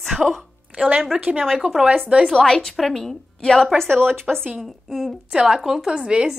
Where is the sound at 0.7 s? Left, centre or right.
Right.